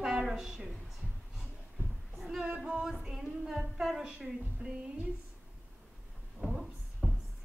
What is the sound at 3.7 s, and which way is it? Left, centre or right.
Speech, centre.